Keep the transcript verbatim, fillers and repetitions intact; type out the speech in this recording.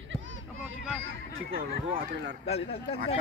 Chicos, los dos a tres largos. Dale, dale, dale.